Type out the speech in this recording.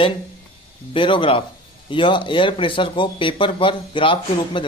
Then barograph, यह air pressure को paper पर ग्राफ के रूप में।